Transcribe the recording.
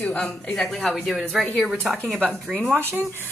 Exactly how we do it is right here. We're talking about greenwashing.